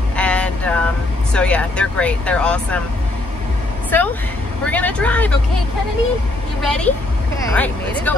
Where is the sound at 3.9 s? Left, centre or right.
Centre.